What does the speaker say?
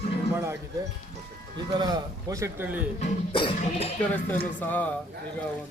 ನಿರ್ಮಾಣ ಆಗಿದೆ. ಈ ಥರ ಕೋಶೆಟ್ಟಹಳ್ಳಿ ಒಂದು ಮುಖ್ಯ ರಸ್ತೆಯನ್ನು ಸಹ ಈಗ.